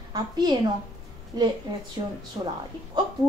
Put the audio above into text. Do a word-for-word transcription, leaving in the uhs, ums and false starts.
appieno le reazioni solari, oppure